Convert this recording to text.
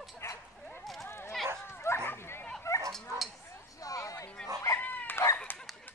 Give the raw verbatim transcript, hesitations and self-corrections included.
Nice job, girl.